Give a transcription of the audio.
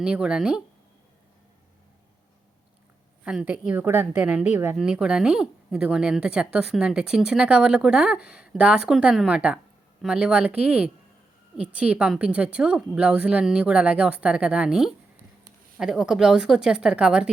అన్నీ కూడాని అంతే. ఇవి కూడా అంతేనండి. ఇవన్నీ కూడాని ఇదిగోండి ఎంత చెత్త వస్తుందంటే చిన్న చిన్న కవర్లు కూడా దాచుకుంటాను అనమాట. మళ్ళీ వాళ్ళకి ఇచ్చి పంపించవచ్చు, బ్లౌజులు అన్నీ కూడా అలాగే వస్తారు కదా అని. అదే ఒక బ్లౌజ్కి వచ్చేస్తారు కవర్.